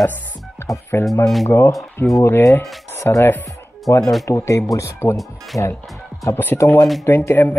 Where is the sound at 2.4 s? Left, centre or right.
Left.